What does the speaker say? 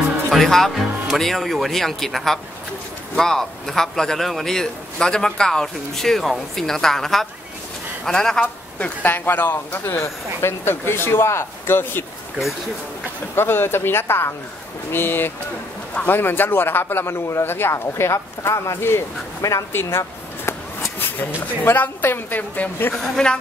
สวัสดีครับ วันนี้เราอยู่กันที่อังกฤษนะครับ ก็นะครับเราจะเริ่มกันที่เราจะมากล่าวถึงชื่อของสิ่งต่างๆนะครับ อันนั้นนะครับ ตึกแตงกวาดองก็คือเป็นตึกที่ชื่อว่าเกอร์คิด ก็คือจะมีหน้าต่างมีมันเหมือนจรวดนะครับปรมาณูอะไรสักอย่างโอเคครับข้ามมาที่แม่น้ำตินครับแม่น้ำเต็มเต็มเต็มแม่น้ำ